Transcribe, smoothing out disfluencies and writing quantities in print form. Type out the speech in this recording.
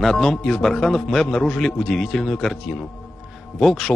На одном из барханов мы обнаружили удивительную картину. Волк шел.